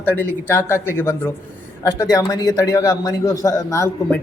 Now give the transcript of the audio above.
ತಡಿಲಿಕ್ಕೆ ಚಾಕ್ ಹಾಕ್ಲಿಕ್ಕೆ ಬಂದರು. ಅಷ್ಟೊತ್ತಿಗೆ ಅಮ್ಮನಿಗೆ ತಡೆಯುವಾಗ ಅಮ್ಮನಿಗೂ ಸಹ 4 ಮೆಟ್ಟಿಲು.